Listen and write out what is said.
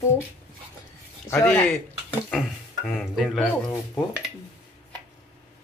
ఉప్పు. అది దీంట్లో ఉప్పు.